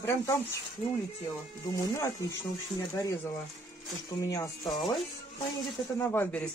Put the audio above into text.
Прям там и улетела. Думаю, ну отлично. В общем, я дорезала то, что у меня осталось. Поедет это на Wildberries.